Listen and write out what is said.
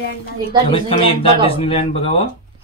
एकदा कमीत कमी एकदा डिझनीलँड बघावं.